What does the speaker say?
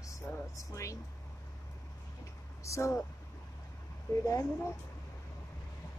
So it's fine. So, you're done with it?